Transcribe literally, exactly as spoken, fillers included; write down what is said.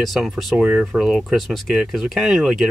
Get something for Sawyer for a little Christmas gift, because we kind of didn't really get